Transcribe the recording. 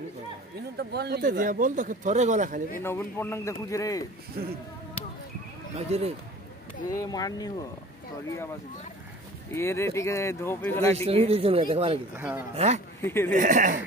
ଇନୁ ତ ବଲ୍ ନି। ଦିଆ ବଲ୍ ତ ଥରେ ଗଲା ଖାଲି। ଏ ନବୀନ ପଟ୍ଟନାୟକ ଦେଖୁଛି ରେ। ବାକି ରେ। ଏ ମାରନି ହୋ, ସରିଆ ବାସି। ଏ ରେ ଟିକେ ଧୋପ ହେଇଗଲା ଟିକେ। ଦେଖବାର କି? ହଁ।